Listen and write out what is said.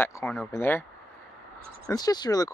That corn over there. It's just really